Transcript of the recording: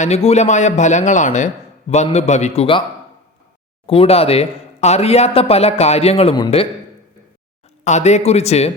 അനുകൂലമായ ഫലങ്ങളാണ് വന്നു ഭവിക്കുക. കൂടാതെ അറിയാത്ത പല കാര്യങ്ങളുമുണ്ട്. അതേക്കുറിച്ച്.